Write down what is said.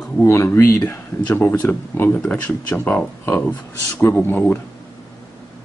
We want to read and jump over to the, well, we have to actually jump out of scribble mode.